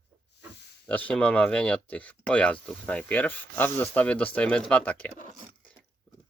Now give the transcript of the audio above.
Zaczniemy omawianie od tych pojazdów najpierw, a w zestawie dostajemy dwa takie.